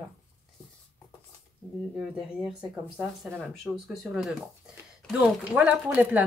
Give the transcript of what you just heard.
Le derrière, c'est comme ça, c'est la même chose que sur le devant. Donc, voilà pour les plans.